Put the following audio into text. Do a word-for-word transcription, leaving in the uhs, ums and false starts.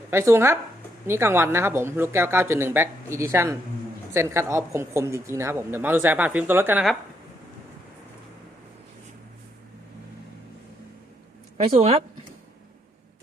ไฟสูงครับ นี่กลางวันนะครับผม ลูกแก้ว เก้าจุดหนึ่ง Black Edition เส้น cut off คมๆ จริงๆนะครับผม เดี๋ยวมาดูแสงผ่านฟิล์มตัวรถกันนะครับ ไฟสูงครับ